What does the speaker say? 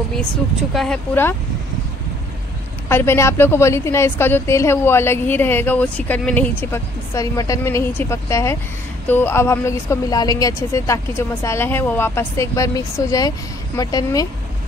भी सूख चुका है पूरा। और मैंने आप लोग को बोली थी ना, इसका जो तेल है वो अलग ही रहेगा, वो चिकन में नहीं चिपक, सॉरी मटन में नहीं चिपकता है। तो अब हम लोग इसको मिला लेंगे अच्छे से, ताकि जो मसाला है वो वापस से एक बार मिक्स हो जाए मटन में।